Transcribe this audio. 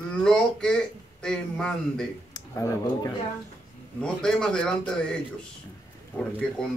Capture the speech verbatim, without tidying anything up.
Lo que te mande. Aleluya. No temas delante de ellos, porque con